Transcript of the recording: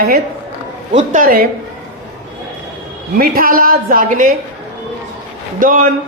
आहेत. उत्तरे: मिठाला जागणे, 2.